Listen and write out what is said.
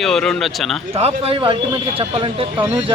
ఎవరు ఉండొచ్చనా? టాప్ 5 అల్టిమేట్గా చెప్పాలంటే తనూజ.